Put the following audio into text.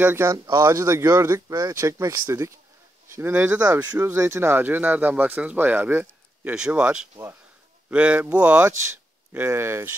Geçerken ağacı da gördük ve çekmek istedik. Şimdi Necdet abi, şu zeytin ağacı nereden baksanız bayağı bir yaşı var. Var. Ve bu ağaç